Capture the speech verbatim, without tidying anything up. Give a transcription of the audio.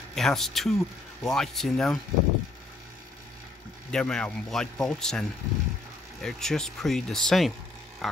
It has two lights in them. They're made of light bulbs and they're just pretty the same.